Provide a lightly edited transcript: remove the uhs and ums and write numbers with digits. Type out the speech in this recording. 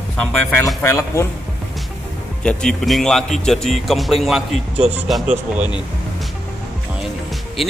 Sampai velg-velg pun jadi bening lagi, jadi kempling lagi, jos gandos pokoknya ini. Nah, ini.